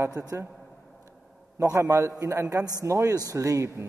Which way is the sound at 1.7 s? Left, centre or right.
Right.